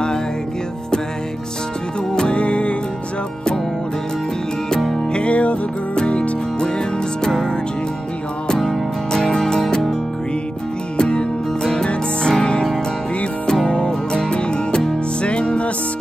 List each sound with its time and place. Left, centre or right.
2.1 s music: centre
4.9 s music: left
7.2 s music: centre
8.5 s music: centre
11.0 s music: centre